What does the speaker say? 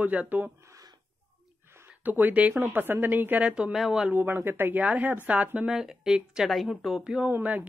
जातो, तो कोई देखनो पसंद नहीं करे। तो मैं वो हलवो बन के तैयार है। अब साथ में मैं एक चढ़ाई हूँ टोपियो, मैं।